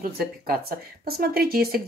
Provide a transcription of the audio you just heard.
Запекаться. Посмотрите, если